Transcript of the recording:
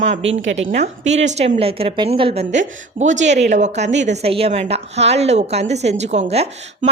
அப்படின்னு கேட்டிங்கன்னா, பீரியட்ஸ் டைமில் இருக்கிற பெண்கள் வந்து பூஜை அறையில் உட்காந்து இதை செய்ய வேண்டாம். ஹாலில் உட்காந்து செஞ்சுக்கோங்க.